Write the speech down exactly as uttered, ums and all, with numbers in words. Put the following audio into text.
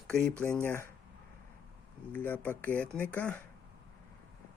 Кріплення для пакетника.